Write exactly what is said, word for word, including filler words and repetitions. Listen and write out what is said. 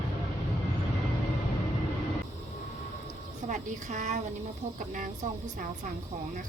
สวัสดีค่ะ วันนี้มาพบกับนางซ่องผู้สาวฝั่งของนะ